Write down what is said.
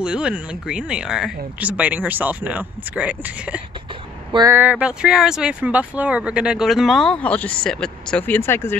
Blue and green they are. Just biting herself now. It's great. We're about 3 hours away from Buffalo, where we're gonna go to the mall. I'll just sit with Sophie inside because there's